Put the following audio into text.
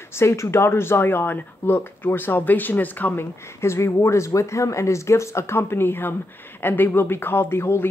Say to daughter Zion, look, your salvation is coming. His reward is with him, and his gifts accompany him, and they will be called the Holy.